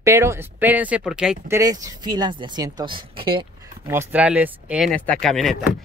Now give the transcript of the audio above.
Pero espérense porque hay tres filas de asientos que mostrarles en esta camioneta.